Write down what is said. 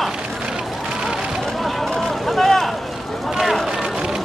하나야! 하나야!